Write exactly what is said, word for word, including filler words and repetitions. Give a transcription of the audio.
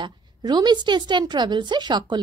রুমিস test and ট্রাভেলসে সকল।